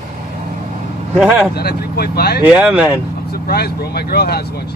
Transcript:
Is that a 3.5? Yeah, man. I'm surprised, bro. My girl has one.